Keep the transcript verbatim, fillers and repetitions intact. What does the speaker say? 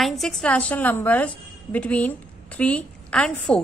Find six rational numbers between three and four.